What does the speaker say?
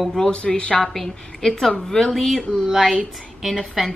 Grocery shopping. It's a really light, inoffensive.